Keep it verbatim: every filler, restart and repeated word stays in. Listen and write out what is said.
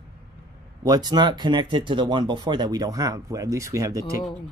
Well, it's not connected to the one before that we don't have. Well, at least we have the tick. Oh.